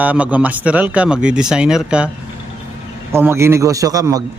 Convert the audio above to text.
Magmamasteral ka, magdi-designer ka, o maginegosyo ka,